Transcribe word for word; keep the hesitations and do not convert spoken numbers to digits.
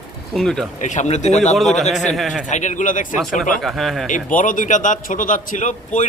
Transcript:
কোন দুইটা? এই সামনের দুইটা দাঁত বড় ওই যে বড় দুইটা, হ্যাঁ, দেখছেন, হ্যাঁ, হ্যাঁ, হ্যাঁ। সাইডের গুলো দেখছেন ছোট, মাঝখানে ফাঁকা, হ্যাঁ, হ্যাঁ, হ্যাঁ। এই বড় দুইটা দাঁত ছোট দাঁত ছিল।